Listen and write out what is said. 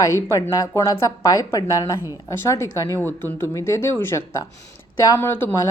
कोणाचा पाय पडणार नाही अशा ठिकाणी ओतून तुम्ही ते देऊ शकता. त्यामुळं तुम्हाला.